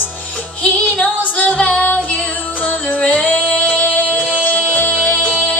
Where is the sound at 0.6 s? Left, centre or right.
Left.